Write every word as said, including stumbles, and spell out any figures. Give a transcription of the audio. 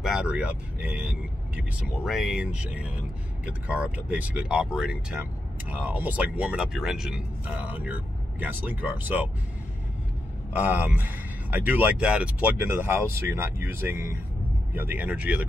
Battery up and give you some more range and get the car up to basically operating temp, uh, almost like warming up your engine uh, on your gasoline car. So um, I do like that. It's plugged into the house, so you're not using, you know, the energy of the